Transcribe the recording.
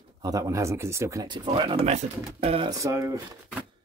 Oh, that one hasn't because it's still connected via another method. So.